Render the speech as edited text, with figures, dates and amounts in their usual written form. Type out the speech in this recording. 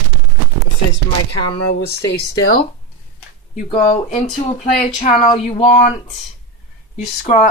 If my camera will stay still. You go into a player channel you want. You scroll.